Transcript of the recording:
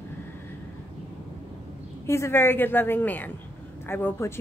He's a very good loving man. I will put you